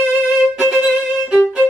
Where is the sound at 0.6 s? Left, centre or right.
Centre.